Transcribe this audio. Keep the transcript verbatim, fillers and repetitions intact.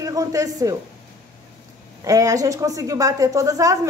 Que aconteceu? É, a gente conseguiu bater todas as